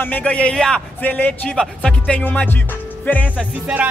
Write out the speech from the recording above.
Também ganhei a seletiva, só que tem uma diferença, sinceramente.